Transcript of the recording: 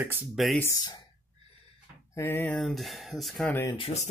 Base, and it's kind of interesting.